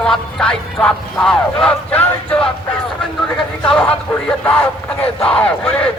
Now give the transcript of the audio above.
জবাব চাই, জবাব দাও। জবাব চাই, জবাব দাও। শুভেন্দু অধিকারী কালো হাত ঘুরিয়ে দাও, ভেঙে দাও।